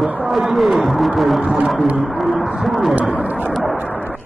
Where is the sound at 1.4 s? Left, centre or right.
Centre.